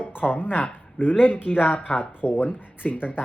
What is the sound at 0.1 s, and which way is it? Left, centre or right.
Speech, left.